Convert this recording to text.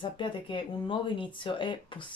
Sappiate che un nuovo inizio è possibile.